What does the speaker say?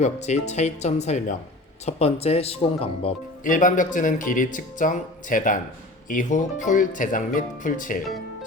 벽지 차이점 설명. 첫 번째, 시공 방법. 일반 벽지는 길이 측정, 재단, 이후 풀 제작 및 풀칠.